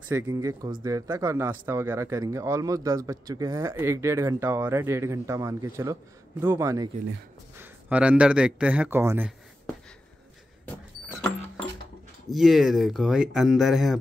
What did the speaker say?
सेकेंगे कुछ देर तक और नाश्ता वगैरह करेंगे। ऑलमोस्ट 10 बज चुके हैं, 1-1.5 घंटा और है, 1.5 घंटा मान के चलो धूप आने के लिए। और अंदर देखते हैं कौन है। ये देखो भाई अंदर है।